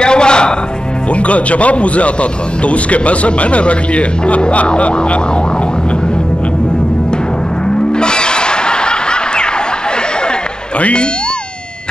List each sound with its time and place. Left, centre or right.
0.0 s music: left
1.1 s speech: left
7.6 s a sound: left
10.8 s speech: left